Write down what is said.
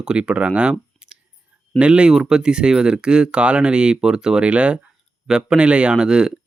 குறிப்பிடுறாங்க. நெல்லை உற்பத்தி செய்வதற்கு காலநிலையை பொறுத்தவரையில் வெப்பநிலையானது.